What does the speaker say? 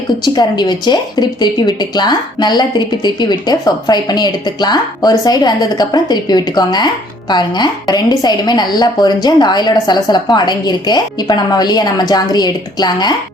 குச்சி கரண்டி வச்சு திருப்பி திருப்பி விட்டுக்கலாம். நல்லா திருப்பி திருப்பி விட்டு ஃப்ரை பண்ணி எடுத்துக்கலாம். ஒரு சைடு வந்ததுக்கு அப்புறம் திருப்பி விட்டுக்கோங்க. பாருங்க, ரெண்டு சைடுமே நல்லா பொரிஞ்சு அந்த ஆயிலோட சலசலப்பும் அடங்கி இருக்கு. இப்ப நம்ம வெளியே நம்ம ஜாங்கிரி எடுத்துக்கலாங்க.